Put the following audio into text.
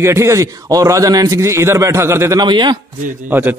ठीक है जी। और राजा नैन सिंह जी इधर बैठा करते थे ना भैया? जी जी। अच्छा।